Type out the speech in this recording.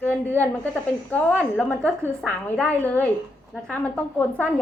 กินเดือนมันก็จะเป็นก้อน แล้วมันก็คือสางไม่ได้เลยนะคะ มันต้องโกนสั้น